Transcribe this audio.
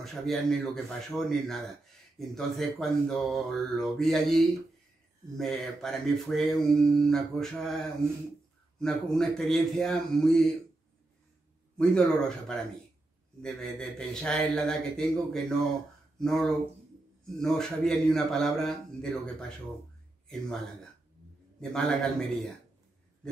No sabía ni lo que pasó ni nada. Entonces cuando lo vi allí, para mí fue una cosa, una experiencia muy, muy dolorosa para mí, de pensar en la edad que tengo que no sabía ni una palabra de lo que pasó en Málaga, de Málaga a Almería.